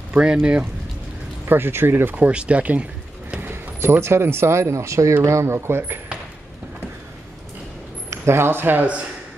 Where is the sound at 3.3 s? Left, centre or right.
Right.